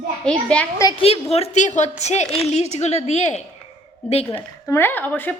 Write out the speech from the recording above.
এই ব্যাগটা কি ভর্তি হচ্ছে এই লিস্টগুলো দিয়ে, দেখবে তোমরা অবশ্যই।